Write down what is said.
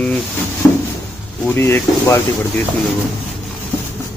पूरी एक बाल्टी भर दी इसमें देखो।